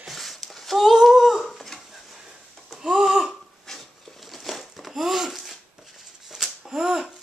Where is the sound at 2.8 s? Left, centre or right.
Centre.